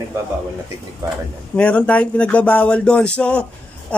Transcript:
Nagbabawal na technique para dyan. Meron tayong pinagbabawal doon. So,